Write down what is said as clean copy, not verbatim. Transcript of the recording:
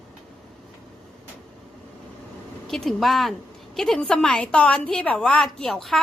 คิดถึงบ้าน คิดถึงสมัยตอนที่แบบว่าเกี่ยวข้าว